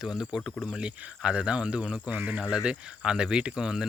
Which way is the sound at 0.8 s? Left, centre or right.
Right.